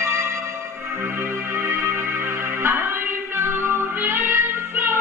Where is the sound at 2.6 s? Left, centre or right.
Right.